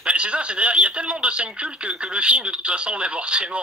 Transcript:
Bah, c'est ça, c'est-à-dire, il y a tellement de scènes cultes que le film, de toute façon, l'est forcément.